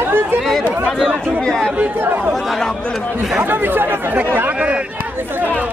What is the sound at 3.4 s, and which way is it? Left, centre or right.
Speech, right.